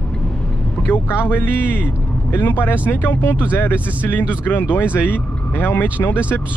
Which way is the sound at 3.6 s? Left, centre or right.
Left.